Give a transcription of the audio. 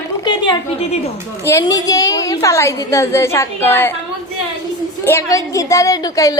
বুকে দিয়ে আর পিঠে দিয়ে দাও। এ নিজেই ফালাই দিতেছে শাক কয়। এখন গিটারে ঢুকাইল।